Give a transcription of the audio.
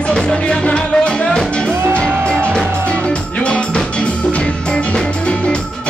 Som känner igen den här låten? Johan.